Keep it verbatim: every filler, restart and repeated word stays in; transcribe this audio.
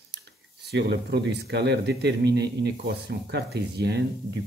Sur le produit scalaire, déterminer une équation cartésienne du.